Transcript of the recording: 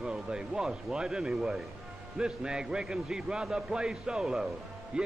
Well, they was white anyway. This nag reckons he'd rather play solo.